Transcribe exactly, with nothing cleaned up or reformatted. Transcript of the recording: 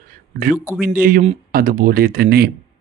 രുക്കുവിന്റെയും അതുപോലെ തന്നെ.